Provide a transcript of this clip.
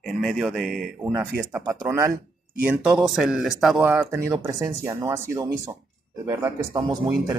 en medio de una fiesta patronal, y en todos el Estado ha tenido presencia, no ha sido omiso. Es verdad que estamos muy interesados.